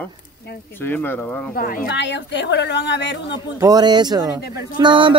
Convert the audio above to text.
Sí, me grabaron. Vaya, ustedes solo lo van a ver 1.5 Por eso. millones de personas. No, hombre.